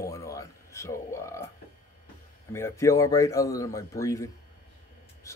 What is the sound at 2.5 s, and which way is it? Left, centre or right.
Speech, centre.